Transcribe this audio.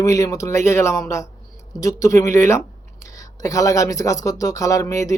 ফ্যামিলির মতন লেগে গেলাম আমরা, যুক্ত ফ্যামিলি হইলাম। তাই খালা গার্মেন্টসে কাজ করতো, খালার মেয়ে দুই।